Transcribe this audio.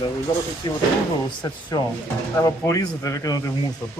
Зараз оці от труби, все. Треба порізати, викинути в мусор.